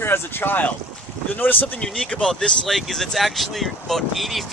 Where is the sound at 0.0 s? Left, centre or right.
Left.